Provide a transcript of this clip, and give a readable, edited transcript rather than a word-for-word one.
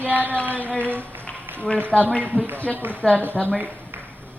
அவர்கள் இவ்வளவு தமிழ் பிச்சை கொடுத்தாரு. தமிழ்.